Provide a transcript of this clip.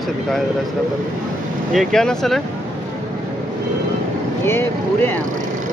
से दिखाया ज़रा इस तरह। ये क्या नस्ल है? ये भूरे हैं।